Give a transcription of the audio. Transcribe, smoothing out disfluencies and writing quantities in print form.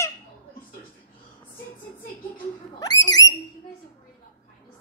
Always. Who's thirsty? Sit, sit, sit. Get comfortable. Oh, and if you guys are worried about privacy.